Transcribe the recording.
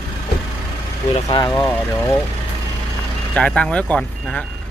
คุยราคาก็เดี๋ยว จ่ายตังค์ไว้ก่อนนะฮะ